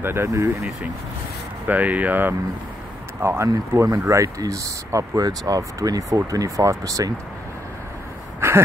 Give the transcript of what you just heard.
They don't do anything. Our unemployment rate is upwards of 24-25%.